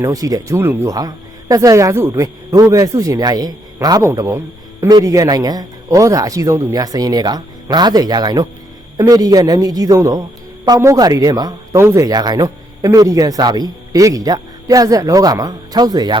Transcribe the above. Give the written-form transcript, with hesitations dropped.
နှုန်းရှိတဲ့ဂျူးလူမျိုးဟာ20ရာစုအတွင်းနိုဘယ်ဆုရှင်များရဲ့5ပုံတစ်ပုံအမေရိကန်နိုင်ငံဩဇာအရှိဆုံးသူများစာရင်းထဲက90%အမေရိကန်နာမည်အကြီးဆုံးသောပေါင်မုတ်ခတွေထဲမှာ30%အမေရိကန်စာပေတေးဂီတပြဇာတ်လောကမှာ60ရာ